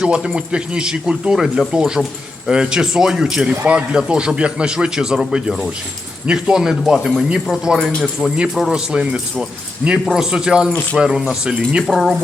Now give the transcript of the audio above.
Вирощуватимуть технічні культури для того, щоб чи сою, чи ріпак, для того, щоб якнайшвидше заробити гроші. Ніхто не дбатиме ні про тваринництво, ні про рослинництво, ні про соціальну сферу на селі, ні про роботу.